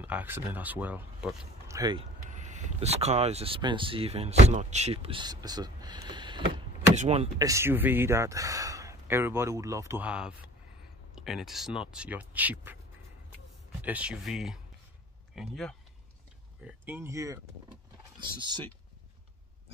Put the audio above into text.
Accident as well. But hey, this car is expensive and it's not cheap. It's one SUV that everybody would love to have, and it's not your cheap SUV. And yeah, we're in here. This is it.